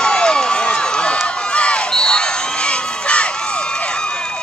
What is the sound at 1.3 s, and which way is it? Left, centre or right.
Crowd, left.